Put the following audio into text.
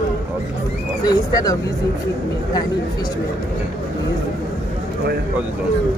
So instead of using fish meal, I mean fish meal, we use the What is this one?